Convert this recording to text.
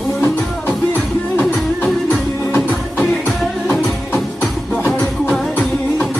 والنار في قلبي بحرك.